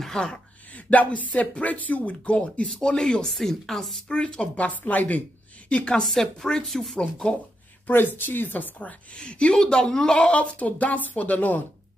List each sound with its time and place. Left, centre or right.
0.0 s a woman's voice: centre
0.7 s a woman's voice: left; by 4.0 s centre
4.1 s a woman's voice: centre
5.7 s a woman's voice: centre
6.0 s speech: centre
7.8 s a woman's voice: left; by 10.3 s centre
10.3 s speech: left